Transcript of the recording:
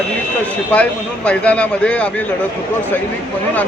तर शिपाई म्हणून मैदानामध्ये आम्ही लढत होतो, सैनिक म्हणून.